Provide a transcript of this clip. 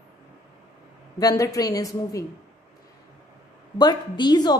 when the train is moving. But these